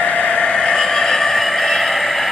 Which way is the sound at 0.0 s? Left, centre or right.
Left.